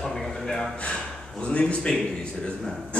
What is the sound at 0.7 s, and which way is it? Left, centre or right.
A man's voice, left.